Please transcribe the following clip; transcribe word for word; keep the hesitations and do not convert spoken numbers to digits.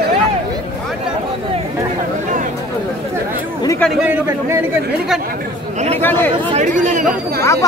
ఎనికండి, ఎనికండి, ఎనికండి, ఎనికండి, ఎనికండి.